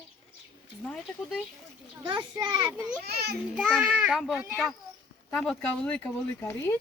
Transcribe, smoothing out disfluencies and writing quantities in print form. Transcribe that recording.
Знаєте куди? До себе. Ні, там була така велика-велика річка.